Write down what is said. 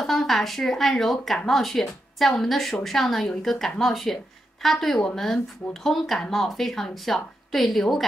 方法是按揉感冒穴，在我们的手上呢有一个感冒穴，它对我们普通感冒非常有效，对流感。